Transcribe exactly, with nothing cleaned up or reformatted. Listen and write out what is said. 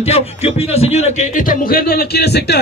¿Qué opina, señora, que esta mujer no la quiere aceptar?